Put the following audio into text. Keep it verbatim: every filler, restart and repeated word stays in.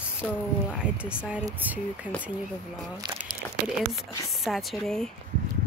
So I decided to continue the vlog. It is Saturday.